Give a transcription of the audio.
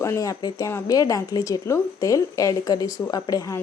અને આપણે તેમાં 2 ડાંકલી જેટલું તેલ એડ કરીશું. આપણે.